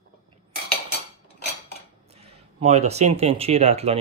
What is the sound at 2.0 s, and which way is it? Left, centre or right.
Speech, right.